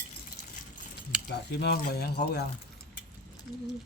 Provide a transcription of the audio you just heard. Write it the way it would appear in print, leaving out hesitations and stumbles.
Cà xí non mà ăn khẩu ăn.